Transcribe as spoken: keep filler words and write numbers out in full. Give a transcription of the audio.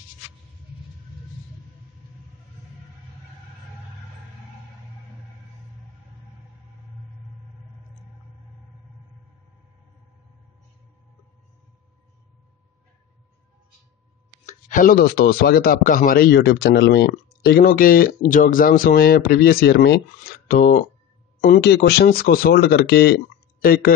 Hello दोस्तों, स्वागत है आपका हमारे यूट्यूब चैनल में। इग्नू के जो एग्ज़ाम्स हुए हैं प्रीवियस ईयर में, तो उनके क्वेश्चंस को सोल्व करके एक।